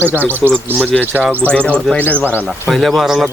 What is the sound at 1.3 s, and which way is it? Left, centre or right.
Speech, right.